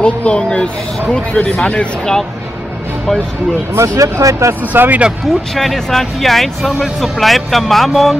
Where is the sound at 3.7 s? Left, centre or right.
Right.